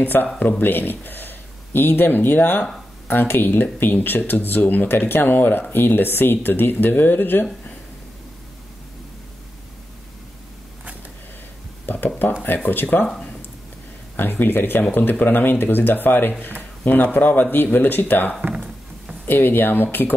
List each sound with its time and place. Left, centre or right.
0.0 s speech: left
11.8 s a sound: left
12.6 s speech: left
13.0 s speech: centre
14.1 s speech: left
18.5 s a sound: centre
19.2 s speech: left